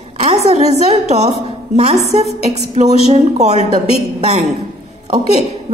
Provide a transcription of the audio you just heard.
As a result of massive explosion called the Big Bang. Okay.